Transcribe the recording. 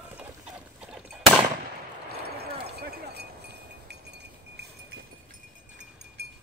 Good girl. Back it up.